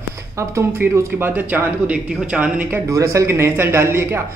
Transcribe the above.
अब तुम फिर उसके बाद चांद को देखती हो, चांद ने क्या ड्यूरासेल के नए सेल डाल लिए क्या?